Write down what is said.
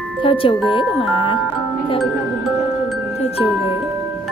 Theo chiều ghế cơ mà. Theo chiều ghế.